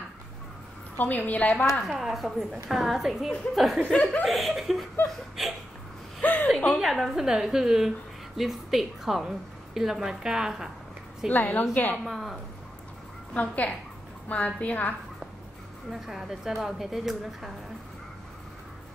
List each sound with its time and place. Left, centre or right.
0.9 s a woman's voice: left
1.9 s a woman's voice: centre
3.8 s a woman's voice: left
4.2 s a woman's voice: centre
6.2 s a sound: left
6.8 s a woman's voice: centre
11.2 s a woman's voice: left
12.0 s a woman's voice: centre
13.3 s a woman's voice: left
15.9 s a woman's voice: centre